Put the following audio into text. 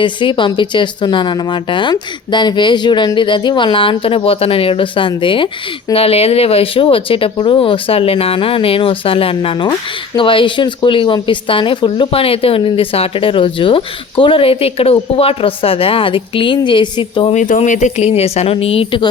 చేసి పంపించేస్తున్నాను అనమాట. దాని ఫేస్ చూడండి, అది వాళ్ళ నాన్నతోనే పోతానని ఏడుస్తుంది. ఇంకా లేదులే వైషు, వచ్చేటప్పుడు వస్తాడులే నాన్న, నేను వస్తానులే అన్నాను. ఇంకా వైషుని స్కూల్కి పంపిస్తానే ఫుల్ పని అయితే ఉన్నింది సాటర్డే రోజు. కూలర్ అయితే ఇక్కడ ఉప్పు వాటర్ వస్తుందా, అది క్లీన్ చేసి తోమి తోమి అయితే క్లీన్ చేశాను నీట్గా.